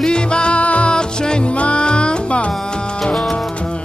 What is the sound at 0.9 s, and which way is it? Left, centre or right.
Music, left.